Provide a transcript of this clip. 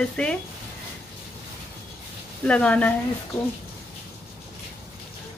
से लगाना है इसको।